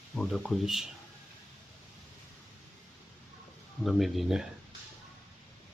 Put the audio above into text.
Burada Kudüs. Burada Medine.